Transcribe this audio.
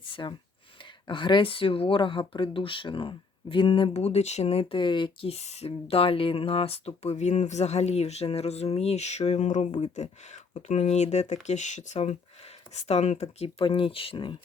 Агресію ворога придушено. Він не буде чинити якісь далі наступи, він взагалі вже не розуміє, що йому робити. От мені йде таке, що це стан такий панічний.